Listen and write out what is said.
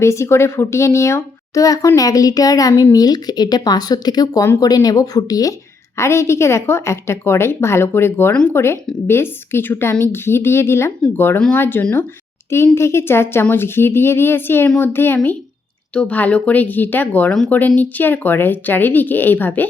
বেশি করে ফুটিয়ে নিও। তো এখন 1 লিটার আমি মিল্ক, এটা 500 থেকেও কম করে নেব ফুটিয়ে। আর এইদিকে দেখো একটা কড়াই ভালো করে গরম করে বেশ কিছুটা আমি ঘি দিয়ে দিলাম গরম হওয়ার জন্য। 3 থেকে 4 চামচ ঘি দিয়ে দিয়েছি এর মধ্যে আমি। তো ভালো করে ঘিটা গরম করে নিচ্ছি আর কড়াইয়ের চারিদিকে এইভাবে।